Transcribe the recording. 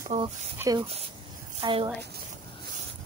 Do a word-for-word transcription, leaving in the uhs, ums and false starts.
People who I like.